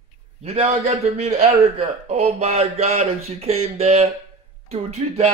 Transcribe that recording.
You never got to meet Erica. Oh my God, and she came there 2, 3 times.